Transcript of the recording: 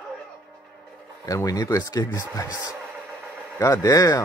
And we need to escape this place. God damn!